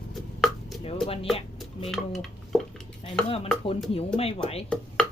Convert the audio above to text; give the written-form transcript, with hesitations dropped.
เดี๋ยววันนี้เมนู ในเมื่อมันทนหิวไม่ไหว